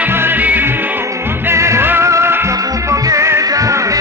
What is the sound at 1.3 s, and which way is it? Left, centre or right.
Music, right.